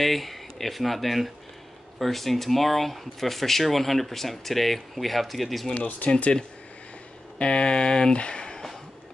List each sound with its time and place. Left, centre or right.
0.0 s speech: centre
5.8 s speech: left
7.3 s speech: left